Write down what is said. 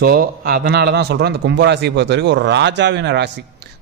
So அதனால தான் சொல்கிறோம், இந்த கும்பராசியை பொறுத்த வரைக்கும் ஒரு ராஜாவின ராசி.